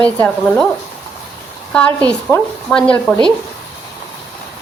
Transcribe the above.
ചേർക്കുന്നുള്ളൂ. 1/4 teaspoon മഞ്ഞൾപ്പൊടി.